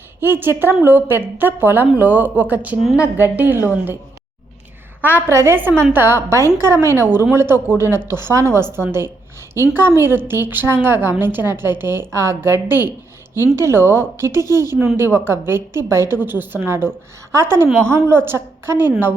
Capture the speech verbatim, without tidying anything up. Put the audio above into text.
ఈ చిత్రంలో పెద్ద పొలంలో ఒక చిన్న గడ్డి ఇల్లు ఉంది. ఆ ప్రదేశమంతా భయంకరమైన ఉరుములతో కూడిన తుఫాను వస్తుంది. ఇంకా మీరు తీక్షణంగా గమనించినట్లయితే ఆ గడ్డి ఇంటిలో కిటికీ నుండి ఒక వ్యక్తి బయటకు చూస్తున్నాడు. అతని మొహంలో చక్కని నవ్వు.